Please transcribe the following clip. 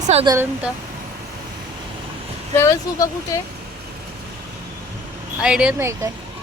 साधारणतः ट्रॅव्हल्स उभा कुठे? आयडिया नाही काय.